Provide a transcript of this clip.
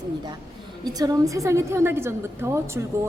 이처럼 세상에 태어나기 전부터 줄곧.